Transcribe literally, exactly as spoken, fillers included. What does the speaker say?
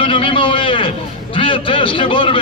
Imao je dvije teške borbe.